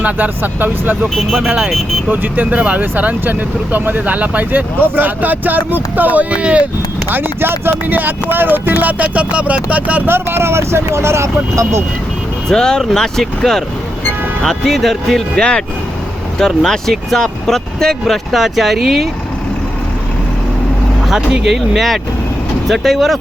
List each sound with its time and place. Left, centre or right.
0.0 s speech: right
1.1 s speech: centre
1.5 s speech: right
7.1 s speech: right
10.1 s speech: right
12.5 s speech: centre
21.1 s speech: centre